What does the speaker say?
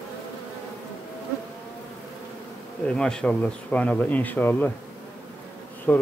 Maşallah, subhanallah, inşallah.